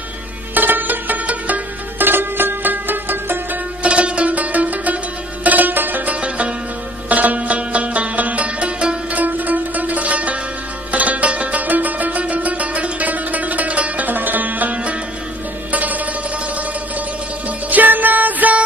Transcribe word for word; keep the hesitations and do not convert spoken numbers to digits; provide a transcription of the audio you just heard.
जनाजा।